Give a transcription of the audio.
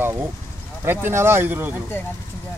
ప్రతి నెల 5 రోజులు.